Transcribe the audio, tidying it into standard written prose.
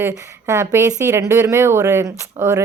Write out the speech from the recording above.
பேசி ரெண்டு பேருமே ஒரு ஒரு.